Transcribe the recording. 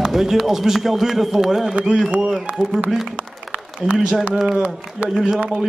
Weet je, als muzikant doe je dat voor, hè? En dat doe je voor publiek. En jullie zijn allemaal lief.